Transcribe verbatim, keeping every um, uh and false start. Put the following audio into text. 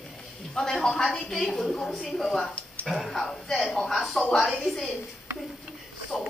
我哋學下啲基本功先，佢話網球即係學下掃下呢啲先，掃。